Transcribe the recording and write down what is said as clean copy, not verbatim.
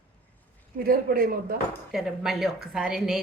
మిరియాల పొడి ఏమొద్దా? సరే, మళ్ళీ ఒక్కసారి నెయ్యి.